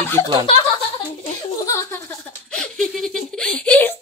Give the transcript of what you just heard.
Sticky plant. He's